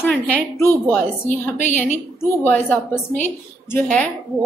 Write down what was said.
One है to boys, यहाँ पे यानी टू बॉयज़ आपस में जो है वो।